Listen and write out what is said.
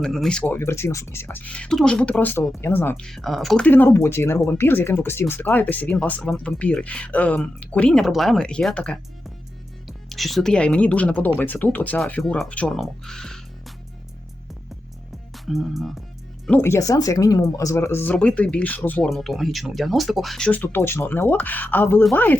Низьковібраційна сутність якась. Тут може бути просто, я не знаю, в колективі на роботі енерговампір, з яким ви постійно стикаєтеся, він вас вампірить. Коріння проблеми є таке. Щось тут є, і мені дуже не подобається тут оця фігура в чорному. Ну, є сенс, як мінімум, зробити більш розгорнуту магічну діагностику. Щось тут точно не ок, а виливається.